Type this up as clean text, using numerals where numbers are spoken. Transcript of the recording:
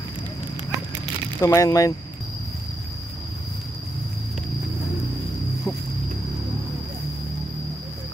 Tuh main-main.